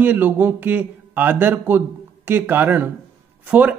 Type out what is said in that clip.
लोगों के आदर को के कारण, फॉर।